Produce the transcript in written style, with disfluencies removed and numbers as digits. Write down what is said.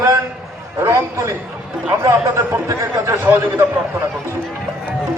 রং তুলি। আমরা আপনাদের প্রত্যেকের কাছে সহযোগিতা প্রার্থনা করছি।